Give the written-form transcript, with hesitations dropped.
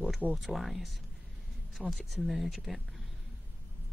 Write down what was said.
Water-wise. So I want it to merge a bit.